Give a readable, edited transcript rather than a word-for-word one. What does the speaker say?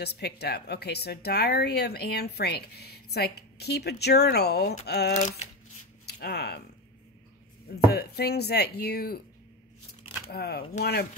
Just picked up. Okay, so Diary of Anne Frank. It's like keep a journal of the things that you want to